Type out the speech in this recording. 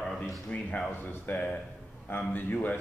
Are these greenhouses that the U.S.